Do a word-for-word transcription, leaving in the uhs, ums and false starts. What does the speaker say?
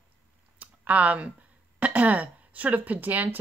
um, sort of pedantic.